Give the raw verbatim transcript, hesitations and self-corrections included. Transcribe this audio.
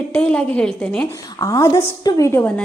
Detail ಆಗಿ ಹೇಳ್ತೇನೆ. ಆದಷ್ಟು ವಿಡಿಯೋವನ್ನು.